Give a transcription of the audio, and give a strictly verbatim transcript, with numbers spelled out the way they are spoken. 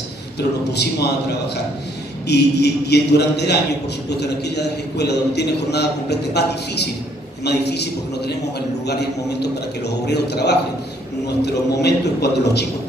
Pero nos pusimos a trabajar. Y, y, y durante el año, por supuesto, en aquellas escuelas donde tiene jornada completa es más difícil, es más difícil porque no tenemos el lugar y el momento para que los obreros trabajen. Nuestro momento es cuando los chicos